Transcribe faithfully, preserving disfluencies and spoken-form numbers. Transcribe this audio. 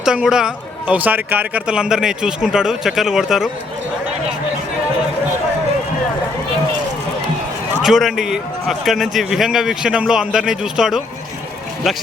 మొత్తం కూడా ఒకసారి కార్యకర్తలందరినీ చూసుకుంటాడు, చక్కర్లు కొడతారు. చూడండి, అక్కడి నుంచి విహంగ వీక్షణంలో అందరినీ చూస్తాడు. లక్ష.